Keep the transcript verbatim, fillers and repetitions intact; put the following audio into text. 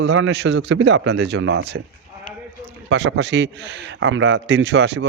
ধরনের সুযোগ সুবিধা আপনাদের জন্য আছে। পাশাপাশি আমরা তিনশো আশি।